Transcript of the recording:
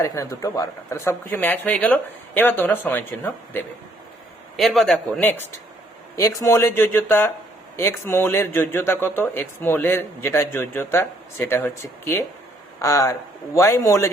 এখানে দুটো 12টা। তাহলে সবকিছু ম্যাচ হয়ে গেল। এবার তোমরা সমান চিহ্ন দেবে। এরপর দেখো নেক্সট, এক্স মৌলের যোজ্যতা, এক্স মৌলের যোজ্যতা কত? এক্স মৌলের যেটা যোজ্যতা সেটা হচ্ছে কে, আর ওয়াই মৌলের।